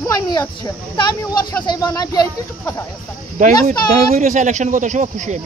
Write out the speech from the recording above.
وۄمید چھِ۔ تَمہِ اور چھَسے وَنان، بیٚیہِ تہِ چھُ خۄدایَس تام۔ 10 وُہٕرۍ یُس الیکشن گوٚو، تۄہہِ چھوا خوشی اَمِچ؟